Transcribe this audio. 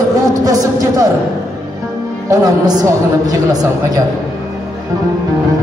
O't bosib ketar. Onamni sog'inib yig'lasam agar.